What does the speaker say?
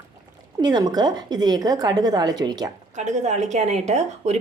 ഇനി നമുക്ക് ഇതിലേക്ക് കടുക് താളിച്ചൊഴിക്കാം. കടുക് താളിക്കാനായിട്ട് ഒരു